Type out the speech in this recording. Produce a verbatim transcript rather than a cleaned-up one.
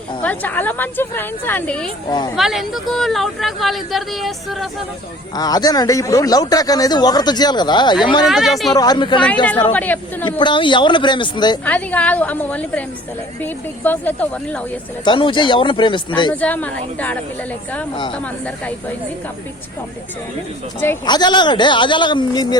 వాళ్ళు చాలా మంచి ఫ్రెండ్స్ అండి. వాళ్ళు ఎందుకు లవ్ ట్రాక్ వాళ్ళు ఇద్దరిది చేస్తారు అసలు? ఆ, అదేనండి, ఇప్పుడు లవ్ ట్రాక్ అనేది ఒకరితో చేయాలి కదా. ఎమ్మాయి ఎంత చేస్తున్నారు, ఆర్మీ కన్నా ఎంత చేస్తున్నారు? ఒకటి చెప్తున్నాము. ఇప్పుడు ఆమె ఎవరిని ప్రేమిస్తుంది? అది కాదు, అమ్మ ఎవరిని ప్రేమిస్తలే. బిగ్ బాస్ లో అయితే ఎవరిని లవ్ చేస్తలే. తనూజ ఎవరిని ప్రేమిస్తుంది? తనుజ మన ఇంటి ఆడపిల్ల లెక్క మొత్తం అందరికి అయిపోయింది. కప్పించి పంపించేయండి. జై హింద్. అది ఎలాగండి, అది ఎలాగ మీ- మీరు?